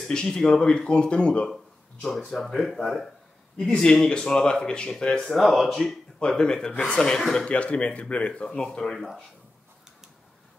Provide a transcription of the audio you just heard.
Specificano proprio il contenuto di ciò che si va a brevettare, i disegni, che sono la parte che ci interesserà oggi, e poi ovviamente il versamento, perché altrimenti il brevetto non te lo rilasciano.